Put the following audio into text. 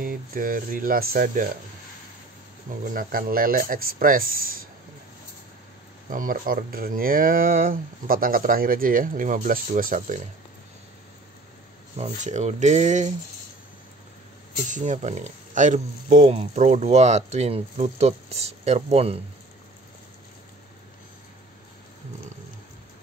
Dari Lazada menggunakan Lele Express. Nomor ordernya 4 angka terakhir aja ya, 1521 ini. Non COD. Isinya apa nih? Airbomb Pro 2 Twin Bluetooth Earphone.